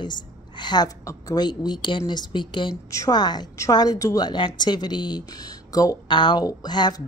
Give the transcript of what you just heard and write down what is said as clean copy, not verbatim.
Have a great weekend this weekend. Try to do an activity. Go out, have